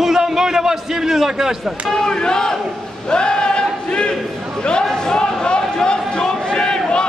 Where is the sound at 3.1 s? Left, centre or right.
Left.